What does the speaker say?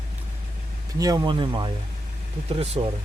Пневмо немає. Тут ресори.